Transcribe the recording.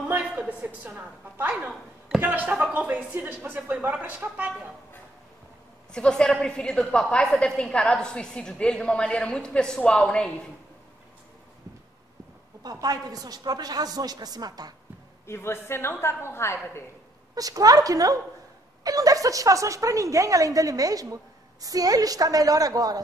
Mamãe ficou decepcionada, papai não. Porque ela estava convencida de que você foi embora para escapar dela. Se você era preferida do papai, você deve ter encarado o suicídio dele de uma maneira muito pessoal, né, Ive? O papai teve suas próprias razões para se matar. E você não tá com raiva dele? Mas claro que não. Ele não deve satisfações para ninguém além dele mesmo. Se ele está melhor agora.